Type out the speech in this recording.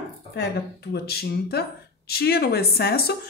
Pega a tua tinta, tira o excesso.